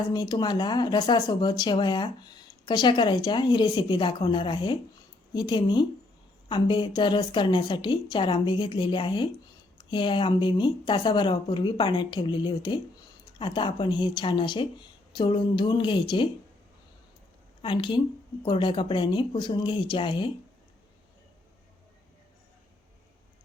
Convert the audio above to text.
आज मी तुम्हाला रसासोबत शेवया कशा करायच्या ही रेसिपी दाखवणार आहे. इथे मी आंबेचा रस करण्यासाठी 4 आंबे घेतलेले आहे. हे आंबे मी तासाभरापूर्वी पाण्यात ठेवलेले होते. आता आपण हे छान असे चोळून धुवून घ्यायचे, आणखीन कोरड्या कपड्याने पुसून घ्यायचे आहे.